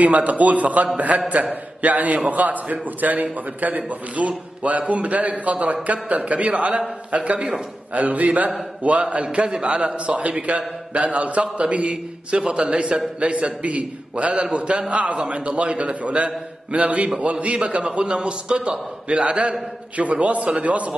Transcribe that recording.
ما تقول فقد بهت، يعني وقعت في البهتان وفي الكذب وفي الزور، ويكون بذلك قد ركبت الكبيرة على الكبيرة، الغيبة والكذب على صاحبك بأن ألصقت به صفة ليست به. وهذا البهتان أعظم عند الله جل في علاه من الغيبة. والغيبة كما قلنا مسقطة للعدالة. شوف الوصف الذي وصفه.